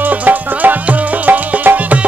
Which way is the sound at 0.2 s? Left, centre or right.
Right.